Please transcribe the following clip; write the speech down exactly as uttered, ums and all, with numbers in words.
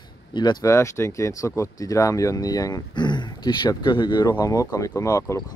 Illetve esténként szokott így rám jönni ilyen kisebb köhögő rohamok, amikor meg akarok.